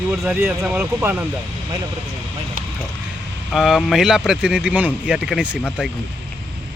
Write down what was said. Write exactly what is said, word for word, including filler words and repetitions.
निवड झाली याचा मला खूप आनंद आहे. महिला प्रतिनिधी, महिला. हो. अ, महिला प्रतिनिधी म्हणून या ठिकाणी सीमाताई गुंडे.